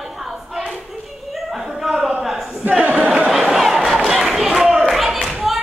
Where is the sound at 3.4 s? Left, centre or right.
Centre.